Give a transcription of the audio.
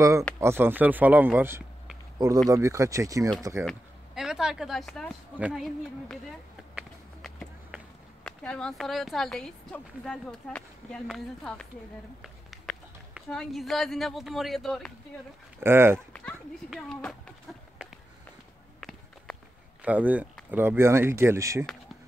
Asansör falan var. Orada da birkaç çekim yaptık yani. Evet arkadaşlar, bugün ayın 21'i. Kervansaray Otel'deyiz. Çok güzel bir otel. Gelmenizi tavsiye ederim. Şu an gizli hazine buldum, oraya doğru gidiyorum. Evet. Düşeceğim ama. Tabi Rabia'nın ilk gelişi.